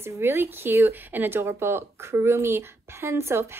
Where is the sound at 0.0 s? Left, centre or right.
Right.